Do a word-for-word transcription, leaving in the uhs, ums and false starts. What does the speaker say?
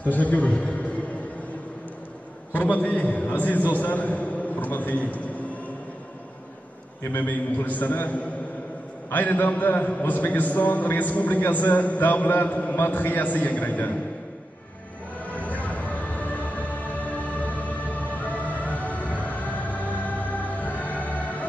Tashakkur. Hurmatli aziz do'stlar, hurmatli M M A muxlislari, ayni damda O'zbekiston Respublikasi davlat madhiyasi yangraydi.